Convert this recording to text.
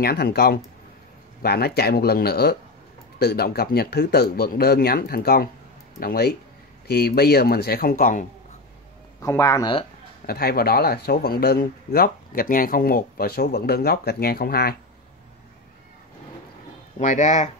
Nhánh thành công và nó chạy một lần nữa, tự động cập nhật thứ tự vận đơn nhánh thành công, đồng ý. Thì bây giờ mình sẽ không còn 03 nữa, thay vào đó là số vận đơn gốc gạch ngang 01 và số vận đơn gốc gạch ngang 02. Ngoài ra.